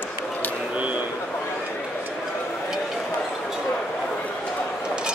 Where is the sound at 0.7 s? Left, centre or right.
Right.